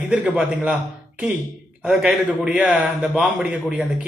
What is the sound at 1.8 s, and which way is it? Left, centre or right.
Speech, centre.